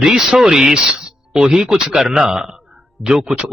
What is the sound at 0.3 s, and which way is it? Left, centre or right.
Speech, centre.